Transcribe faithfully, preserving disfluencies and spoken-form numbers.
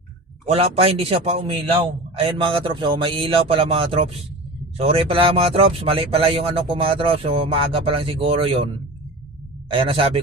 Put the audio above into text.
Wala pa, hindi siya pa umilaw. Ayan mga katrops, oh, may ilaw pala mga trops. Sorry pala mga trops, mali pala yung ano ko mga trops. So maaga pa lang siguro yon. Kaya nasabi.